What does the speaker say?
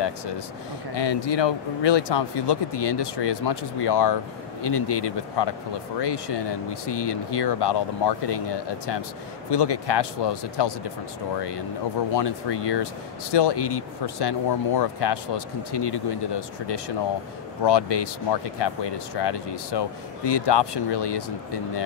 Indexes. Okay. And, you know, really, Tom, if you look at the industry, as much as we are inundated with product proliferation and we see and hear about all the marketing attempts, if we look at cash flows, it tells a different story. And over 1 in 3 years, still 80% or more of cash flows continue to go into those traditional broad-based market cap weighted strategies. So the adoption really isn't been there.